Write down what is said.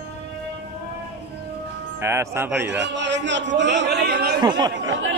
ایس طرح پھڑی دا۔